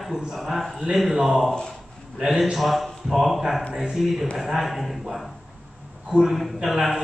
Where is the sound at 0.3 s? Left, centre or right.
Centre.